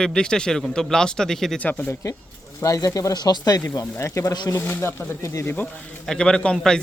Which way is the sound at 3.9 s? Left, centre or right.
Left.